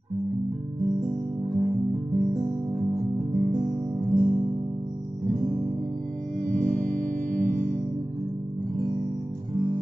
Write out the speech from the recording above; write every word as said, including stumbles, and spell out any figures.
(no speech)